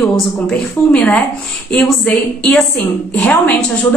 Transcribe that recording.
Com perfume, né? E usei, e assim, realmente ajuda.